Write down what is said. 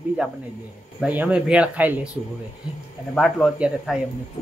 બીજા બનાવી દે. ભાઈ અમે ભેળ ખાઈ લેશું હવે, અને બાટલો અત્યારે થાય એમ નથી.